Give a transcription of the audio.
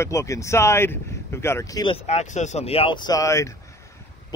Quick look inside. We've got our keyless access on the outside.